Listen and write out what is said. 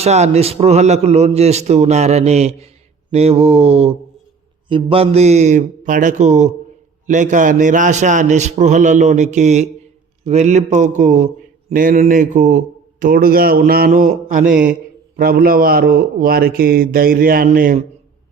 నిస్పృహలకు లోను చేస్తూ ఉన్నారని నీవు ఇబ్బంది పడకు, లేక నిరాశ నిస్పృహలలోనికి వెళ్ళిపోకు, నేను నీకు తోడుగా ఉన్నాను అని ప్రభుల వారు వారికి ధైర్యాన్ని.